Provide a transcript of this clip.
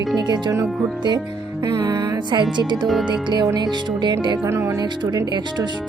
পিকনিকের জন্য ঘুরতে। সায়েন্স সিটি তো দেখলে অনেক স্টুডেন্ট, এখানে অনেক স্টুডেন্ট, একশো।